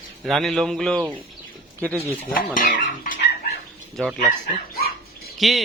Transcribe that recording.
রানী লোমগুলো কেটে দিয়েছিলাম, মানে জট লাগছে কি।